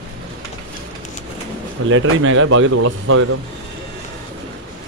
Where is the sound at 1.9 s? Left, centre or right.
Right.